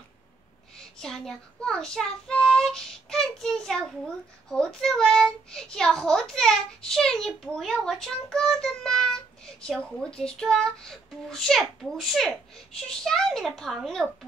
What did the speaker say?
小鸟往下飞，看见小猴子问：“小猴子，是你不要我唱歌的吗？”小猴子说：“不是，不是，是下面的朋友。”